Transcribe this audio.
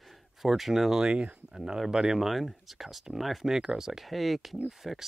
Fortunately, another buddy of mine is a custom knife maker. I was like, hey, can you fix